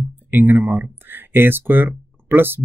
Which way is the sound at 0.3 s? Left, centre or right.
Right.